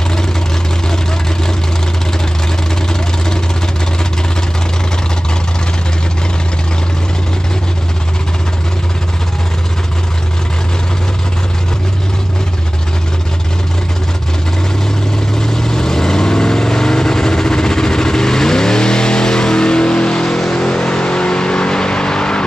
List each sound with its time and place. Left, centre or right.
15.3 s vehicle: centre